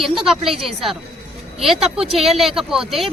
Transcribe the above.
ఎందుకు అప్లై చేశారు? ఏ తప్పు చేయలేకపోతే.